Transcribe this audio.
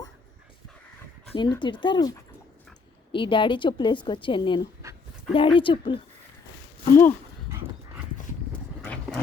నిన్ను తిడతారు. ఈ డాడీ చెప్పులు వేసుకొచ్చాను నేను, డాడీ చెప్పులు. అమ్మో.